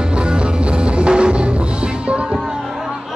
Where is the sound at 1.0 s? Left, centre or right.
Right.